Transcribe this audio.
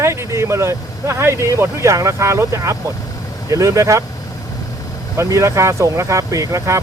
ให้ดีๆมาเลย ถ้าให้ดีหมดทุกอย่างราคารถจะ up หมด อย่าลืมนะครับ มันมีราคาส่งราคาปลีกราคา